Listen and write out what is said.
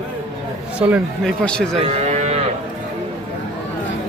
চলেন এই পাশে যাই।